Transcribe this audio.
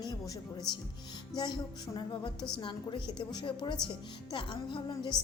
নিয়ে বসে পড়েছি। যাই হোক, সোনার বাবার তো স্নান করে খেতে বসে পড়েছে, তাই আমি ভাবলাম যে।